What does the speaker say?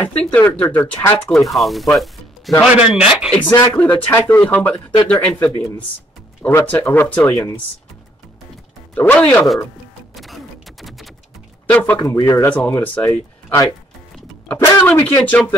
I think they're tactically hung, but by their neck? Exactly, they're tactically hung, but they're amphibians or reptilians. They're one or the other. They're fucking weird. That's all I'm gonna say. All right. Apparently we can't jump.